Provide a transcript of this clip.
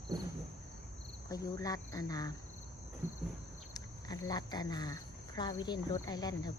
ຂ້ອຍຢູ່ລັດອັນນ່າ Providence Rhode Island ທ່ານ